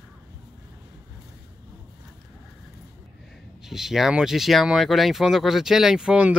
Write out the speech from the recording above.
Ci siamo, ci siamo, ecco là in fondo, cosa c'è là in fondo?